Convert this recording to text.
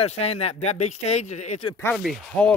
Saying that big stage, it's probably whole.